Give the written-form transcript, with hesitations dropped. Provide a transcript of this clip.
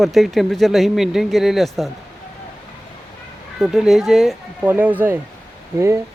प्रत्येक टेम्परेचरला ही मेंटेन केलेले असतात. टोटल हे जे पॉलीहाऊस आहे हे.